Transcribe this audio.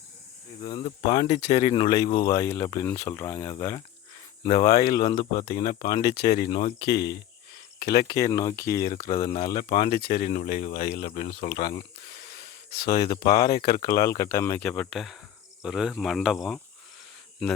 இது வந்து பாண்டிச்சேரி நுழைவு வாயில் அப்படின்னு சொல்கிறாங்க அதை. இந்த வாயில் வந்து பார்த்திங்கன்னா பாண்டிச்சேரி நோக்கி கிழக்கே நோக்கி இருக்கிறதுனால பாண்டிச்சேரி நுழைவு வாயில் அப்படின்னு சொல்கிறாங்க. ஸோ இது பாறை கற்களால் கட்டமைக்கப்பட்ட ஒரு மண்டபம். இந்த.